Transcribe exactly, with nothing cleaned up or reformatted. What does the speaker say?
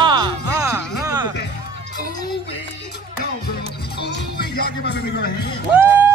Uh, uh, uh. Ooh, wee. Go, girl. Ooh, wee. Y'all give my baby girl a hand.